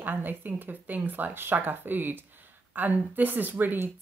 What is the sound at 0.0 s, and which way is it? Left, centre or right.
Speech, right.